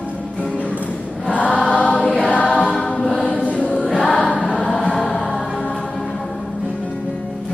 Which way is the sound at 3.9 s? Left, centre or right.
Centre.